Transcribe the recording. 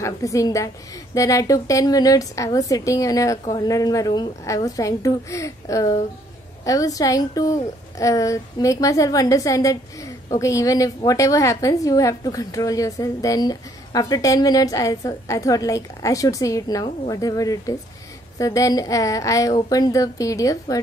After seeing that, then I took 10 minutes. I was sitting in a corner in my room. I was trying to make myself understand that okay, even if whatever happens, you have to control yourself. Then after 10 minutes, I thought like I should see it now, whatever it is. So then I opened the PDF, but